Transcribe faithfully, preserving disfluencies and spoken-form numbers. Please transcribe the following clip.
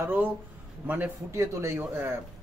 আরো মানে ফুটিয়ে তোলে এই।